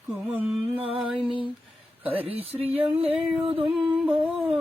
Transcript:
ഒന്നായി നീ ഹരിശ്രീയെന്നെഴുതുമ്പോൾ.